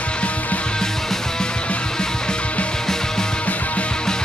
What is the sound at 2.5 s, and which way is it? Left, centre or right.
Music, left.